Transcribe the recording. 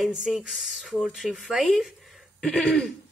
96435।